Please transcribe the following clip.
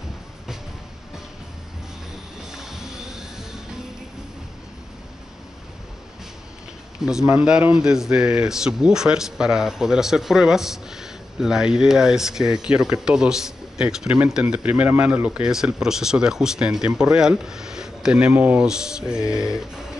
Nos mandaron desde subwoofers para poder hacer pruebas. La idea es que quiero que todos experimenten de primera mano lo que es el proceso de ajuste en tiempo real. Tenemos